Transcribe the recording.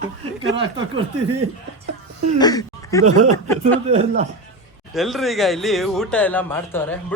ಕರ ಕೊಡ್ತೀವಿ. ಎಲ್ಲ. ಎಲ್ರು ಈಗ ಇಲ್ಲಿ ಊಟ ಎಲ್ಲ ಮಾಡ್ತವ್ರೆ.